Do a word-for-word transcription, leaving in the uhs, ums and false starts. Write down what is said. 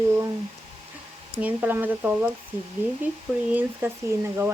Ngayon pala matutulog si Baby Prince kasi nagawa.